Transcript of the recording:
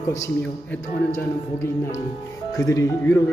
것이며 애통하는 자는 복이 있나니 그들이 위로를.